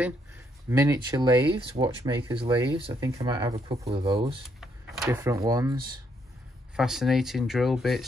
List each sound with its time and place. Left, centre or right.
0.7 s speech: centre
4.6 s drawer open or close: centre
5.1 s speech: centre
6.8 s speech: centre